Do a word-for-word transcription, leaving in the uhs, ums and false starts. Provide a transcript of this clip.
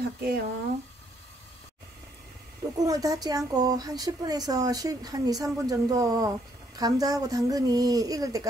할게요. 뚜껑을 닫지 않고 한 십 분에서 한 이, 삼 분 정도 감자하고 당근이 익을 때까지.